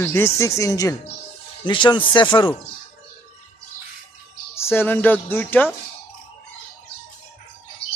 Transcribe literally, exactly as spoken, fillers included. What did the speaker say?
V six engine, Nissan Cefiro, cylinder দুইটা।